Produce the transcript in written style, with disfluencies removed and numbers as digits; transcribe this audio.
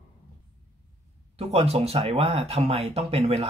ทุกคนสงสัยว่าทำไมต้องเป็นเวลา